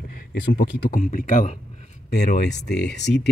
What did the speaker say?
Es un poquito complicado, pero sí.